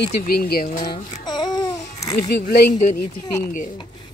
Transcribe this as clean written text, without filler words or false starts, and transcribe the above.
Eat your finger, ma. If you're playing, don't eat your finger.